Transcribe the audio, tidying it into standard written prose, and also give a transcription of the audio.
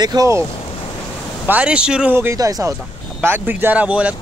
देखो बारिश शुरू हो गई तो ऐसा होता, बैग भीग जा रहा वो अलग।